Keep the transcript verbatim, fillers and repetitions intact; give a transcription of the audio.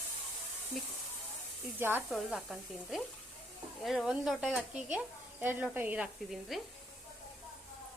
ಮಿಕ್ ಈ ಜಾರ್ ತೊಳೆದು ಹಾಕೊಂತೀನಿ ರೀ. ಎರಡು ಒಂದು ಲೋಟ ಅಕ್ಕಿಗೆ ಎರಡು ಲೋಟ ನೀರು ಹಾಕ್ತಿದ್ದೀನಿ ರೀ.